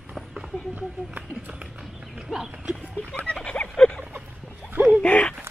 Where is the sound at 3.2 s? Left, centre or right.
Centre.